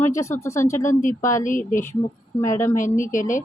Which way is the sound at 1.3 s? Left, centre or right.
Left.